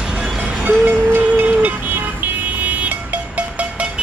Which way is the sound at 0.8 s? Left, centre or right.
Right.